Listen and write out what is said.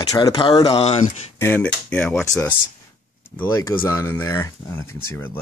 I try to power it on, and yeah, watch this. The light goes on in there. I don't know if you can see red light.